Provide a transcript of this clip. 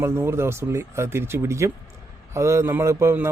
നമ്മൾ 100 ദിവസത്തിനുള്ളിൽ അത് തിരിച്ചു പിടിക്കും. അത് നമ്മളിപ്പോൾ.